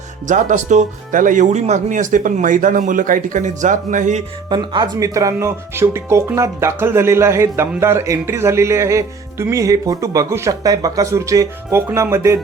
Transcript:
जात असतो, त्याला एवढी मागणी असते, पण मैदानामुळे काही ठिकाणी जात नाही. पण आज मित्रांनो, शेवटी कोकणात दाखल झालेला आहे, दमदार एंट्री झालेली आहे. तुम्ही हे फोटो बघू शकताय बकासूरचे कोकणामध्ये.